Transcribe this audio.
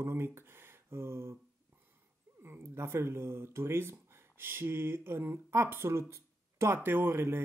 Economic, la fel turism, și în absolut toate orele.